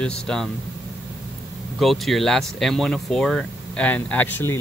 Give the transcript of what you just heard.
Just go to your last M104 and actually